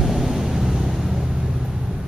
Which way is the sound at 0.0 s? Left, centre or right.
Centre.